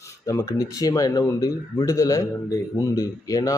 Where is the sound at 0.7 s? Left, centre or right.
Left.